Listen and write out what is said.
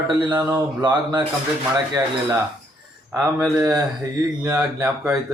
ಅಲ್ಲಿ ನಾನು ಬ್ಲಾಗ್ನ ಕಂಪ್ಲೀಟ್ ಮಾಡೋಕ್ಕೆ ಆಗಲಿಲ್ಲ. ಆಮೇಲೆ ಈಗ ಜ್ಞಾಪಕ ಆಯಿತು.